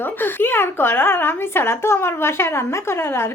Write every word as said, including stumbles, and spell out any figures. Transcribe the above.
তো কি আর করার, আমি ছাড়া তো আমার বাসায় রান্না করার আর।